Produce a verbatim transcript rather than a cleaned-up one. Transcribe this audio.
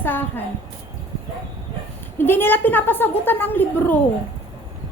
Sahan. Hindi nila pinapasagutan ang libro.